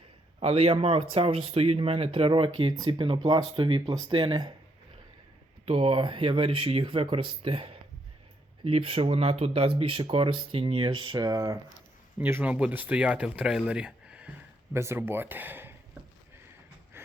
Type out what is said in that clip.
Але я мав, ця вже стоїть у мене 3 роки, ці пінопластові пластини, то я вирішив їх використати. Ліпше вона тут дасть більше користі, ніж вона буде стояти в трейлері без роботи.